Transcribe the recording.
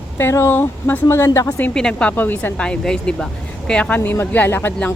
Pero mas maganda kasi yung pinagpapawisan tayo, guys, 'di ba? Kaya kami maglalakad lang.